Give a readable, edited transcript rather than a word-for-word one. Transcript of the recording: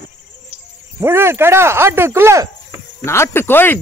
முழு கடை ஆட்டுக்குள்ள நாட்டுக்கோழி.